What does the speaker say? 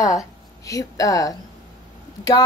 God.